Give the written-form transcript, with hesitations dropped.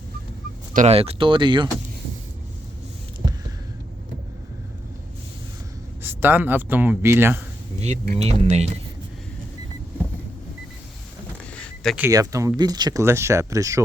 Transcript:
Траєкторію. Стан автомобіля відмінний. Такий автомобільчик лише прийшов.